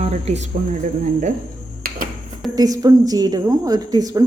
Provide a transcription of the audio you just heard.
6 teaspoon ഇടുന്നുണ്ട്. 1 teaspoon ജീരകവും 1 teaspoon.